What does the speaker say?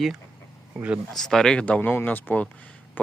Вже старих давно у нас.